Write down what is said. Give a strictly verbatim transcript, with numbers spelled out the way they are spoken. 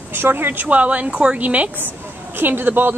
Short-haired Chihuahua and Corgi mix. Came to the Bald